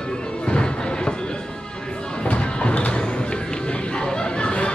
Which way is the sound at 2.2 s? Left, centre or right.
Left.